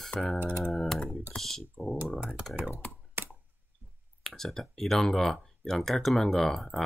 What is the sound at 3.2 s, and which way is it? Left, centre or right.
Clicking, right.